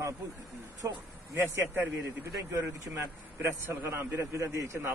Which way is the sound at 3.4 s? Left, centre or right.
Right.